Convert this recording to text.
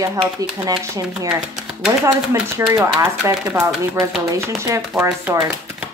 A healthy connection here. What is all this material aspect about Libra's relationship? Four of Swords.